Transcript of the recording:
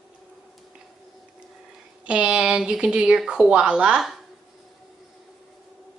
And you can do your koala.